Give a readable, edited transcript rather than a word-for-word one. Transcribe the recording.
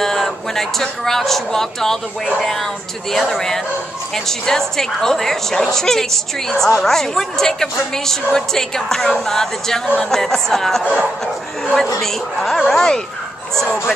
When I took her out, she walked all the way down to the other end. And she does take, oh, there she goes. She takes treats. All right. She wouldn't take them from me. She would take them from the gentleman that's with me. All right. So, but.